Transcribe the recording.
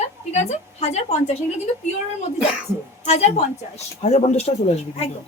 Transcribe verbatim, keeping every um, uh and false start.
ঠিক আছে, হাজার পঞ্চাশ। এগুলো কিন্তু পিওরের মধ্যে যাচ্ছে, হাজার পঞ্চাশ। হাজার পঞ্চাশ টাকা চলে আসবে কিন্তু। একদম।